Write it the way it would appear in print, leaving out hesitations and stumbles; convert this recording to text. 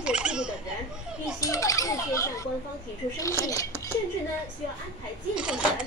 记录的人，必须事先向官方提出申请，甚至呢需要安排见证人。